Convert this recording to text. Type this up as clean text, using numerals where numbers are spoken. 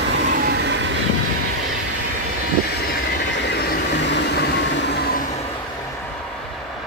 (no speech)